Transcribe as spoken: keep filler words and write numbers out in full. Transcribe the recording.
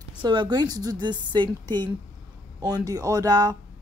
So we're going to do this same thing on the other.